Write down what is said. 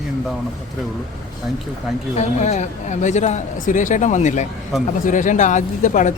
ഉണ്ടാവണം, അത്രേ ഉള്ളൂ. Thank you, thank you very much. ബൈജുട്ടാ, Suresh ഏട്ടൻ വന്നില്ലേ? വന്നു. അപ്പോൾ സുരേഷ് ഏട്ടന്റെ ആദ്യത്തെ പടത്തിൽ.